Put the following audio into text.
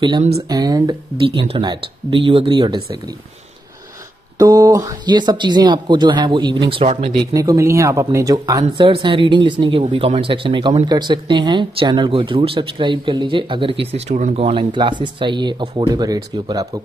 Films and the internet. Do you agree or disagree? तो ये सब चीज़ें आपको जो है वो इवनिंग स्लॉट में देखने को मिली हैं। आप अपने जो आंसर्स हैं रीडिंग लिसनिंग के वो भी कमेंट सेक्शन में कमेंट कर सकते हैं। चैनल को जरूर सब्सक्राइब कर लीजिए। अगर किसी स्टूडेंट को ऑनलाइन क्लासेस चाहिए अफोर्डेबल रेट्स के ऊपर आपको।